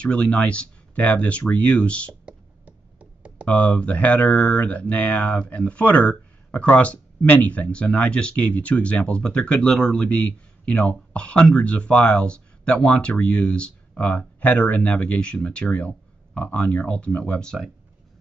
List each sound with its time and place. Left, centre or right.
0.0 s speech: centre
2.2 s a sound: centre
3.4 s speech: centre